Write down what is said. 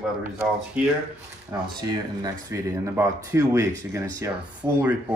About the results here, and I'll see you in the next video. In about 2 weeks, you're gonna see our full report.